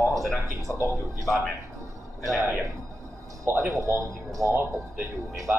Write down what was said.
ผมจะนั่งกินข้าวต้มอยู่ที่บ้านแม็กให้แม็กเลี้ยง ผมอันที่ผมมองจริงผมมองว่าผมจะอยู่ในบ้าน